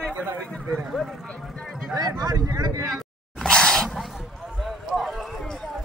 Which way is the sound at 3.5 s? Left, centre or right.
Centre.